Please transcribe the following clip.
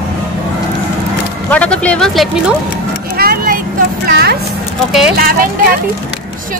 What are the flavors? Let me know. We have like the flowers, Okay. Lavender,